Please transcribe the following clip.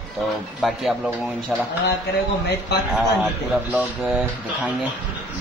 तो बाकी आप लोगों को इंशाल्लाह पूरा ब्लॉग दिखाएंगे।